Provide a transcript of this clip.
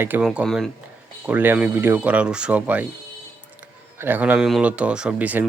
এবং কমেন্ট করলে আমি ভিডিও করার উৎসাহ পাই। আর এখন আমি মূলত সব ডিসেল।